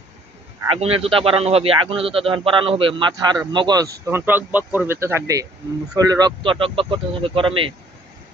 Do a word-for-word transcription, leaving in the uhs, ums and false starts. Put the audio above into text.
আগুনের জুতা পরানো হবে। আগুনের জুতা যখন পরানো হবে, মাথার মগজ তখন টকবক করতে থাকবে, শরীরের রক্ত টকবক করতে থাকবে গরমে।